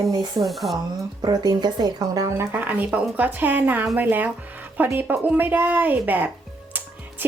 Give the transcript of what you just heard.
ในส่วนของโปรตีนเกษตรของเรานะคะ อันนี้ป้าอุ้มก็แช่น้ำไว้แล้ว พอดีป้าอุ้มไม่ได้แบบ